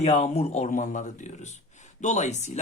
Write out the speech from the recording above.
Yağmur ormanları diyoruz. Dolayısıyla